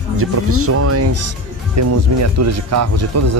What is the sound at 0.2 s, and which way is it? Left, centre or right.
Speech, right.